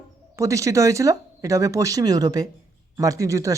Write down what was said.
প্রতিষ্ঠিত হয়েছিল? এটা হবে পশ্চিম ইউরোপে। মার্কিন যুক্তরাষ্ট্র।